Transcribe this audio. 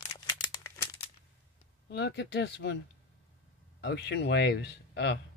Look at this one. Ocean Waves. Oh.